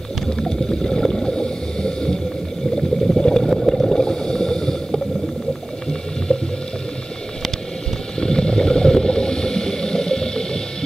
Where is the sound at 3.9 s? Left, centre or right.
Centre.